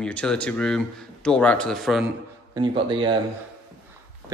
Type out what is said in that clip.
Utility room, door out to the front, then you've got the